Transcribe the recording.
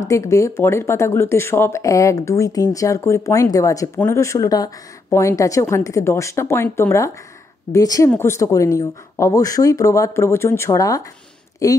দেখবে পরের পাতাগুলোতে সব 1, 2, 3, 4 করে পয়েন্ট দেওয়া আছে, 15-16টা পয়েন্ট আছে। ওখান থেকে 10টা পয়েন্ট তোমরা বেছে মুখস্থ করে নিও। অবশ্যই প্রবাদ, প্রবচন, ছড়া এই।